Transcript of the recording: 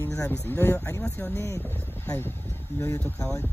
ングサービスいろいろありますよね。はい。いろいろと変わっ